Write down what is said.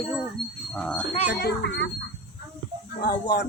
Yun. Ah. Sa dulo. Wawa.